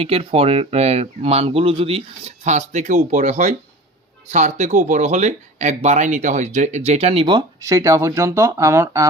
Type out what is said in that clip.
পরের মানগুলো যদি 5 থেকে উপরে হয়, 4 থেকে উপরে হলে এক বাড়াই নিতে হয়। যেটা নিব সেটা পর্যন্ত আমার।